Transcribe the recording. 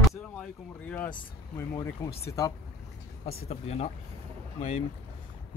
السلام عليكم الرياس. المهم نوريكم ال setup ديالنا. المهم.